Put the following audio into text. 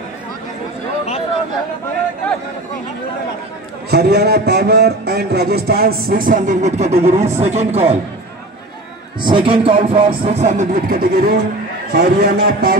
Haryana Power and Rajasthan 600 weight category, second call. Second call for 600 weight category, Haryana Power.